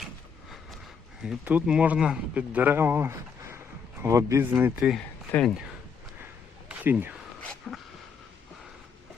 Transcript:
І тут можна під деревами в обід знайти тінь.